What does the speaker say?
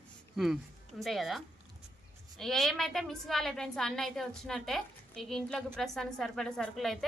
అంతే కదా. ఇక ఏమైతే మిస్ కాలే ఫ్రెండ్స్, అన్నీ అయితే వచ్చినట్టే. ఇక ఇంట్లోకి ప్రస్తుతానికి సరిపడే సరుకులు అయితే.